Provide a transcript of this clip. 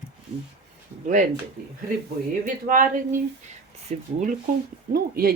В блендері гриби відварені, цибульку. Ну,